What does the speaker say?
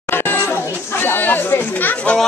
All